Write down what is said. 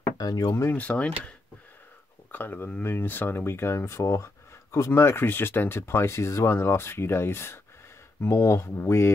And your moon sign. What kind of a moon sign are we going for? Of course, Mercury's just entered Pisces as well in the last few days. More weird.